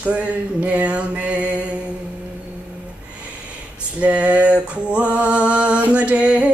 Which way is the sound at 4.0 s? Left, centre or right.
Right.